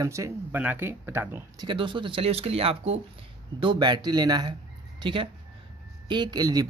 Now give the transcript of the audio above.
से बना के बता दूं। ठीक है दोस्तों, तो चलिए उसके लिए आपको दो बैटरी लेना है। ठीक है, एक एलईडी।